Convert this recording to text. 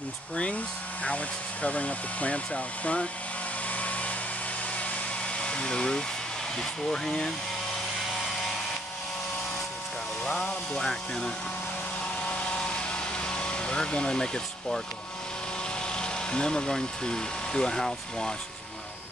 Springs. Alex is covering up the plants out front. See the roof beforehand. So it's got a lot of black in it. We're going to make it sparkle. And then we're going to do a house wash as well.